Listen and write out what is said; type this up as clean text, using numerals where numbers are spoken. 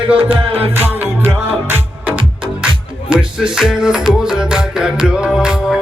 Telefonu krok. Błyszczy się na skórze tak jak.